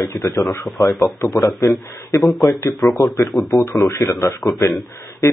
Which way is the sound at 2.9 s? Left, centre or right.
Left.